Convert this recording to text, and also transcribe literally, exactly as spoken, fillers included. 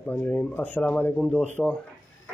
अस्सलाम वालेकुम दोस्तों।